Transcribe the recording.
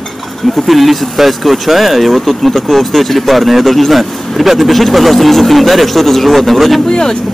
Мы купили листья тайского чая, и вот тут мы такого встретили парня. Я даже не знаю. Ребят, напишите, пожалуйста, внизу в комментариях, что это за животное. Вроде. Там.